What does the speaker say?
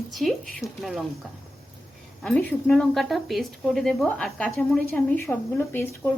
দিচ্ছি শুকনো লঙ্কা। আমি শুকনো লঙ্কাটা পেস্ট করে দেব, আর কাঁচামরিচ আমি সবগুলো পেস্ট করব।